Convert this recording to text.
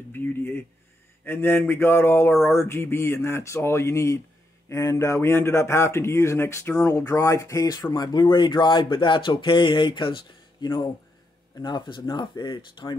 Beauty, eh? And then we got all our RGB, and that's all you need. And we ended up having to use an external drive case for my Blu-ray drive, but that's okay, eh? Because, you know, enough is enough, eh? It's time.